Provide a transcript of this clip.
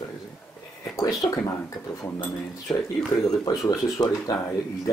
È questo che manca profondamente. Cioè, io credo che poi sulla sessualità il